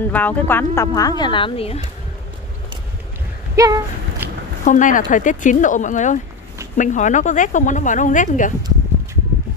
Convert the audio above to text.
Vào cái quán tạp hóa kia làm gì nữa. Yeah. Hôm nay là thời tiết 9 độ mọi người ơi. Mình hỏi nó có rét không mà nó bảo nó không rét kìa.